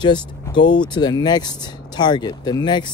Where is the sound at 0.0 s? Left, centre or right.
Centre.